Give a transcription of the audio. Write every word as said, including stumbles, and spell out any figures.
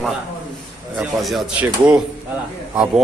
Aí, rapaziada, chegou a bomba.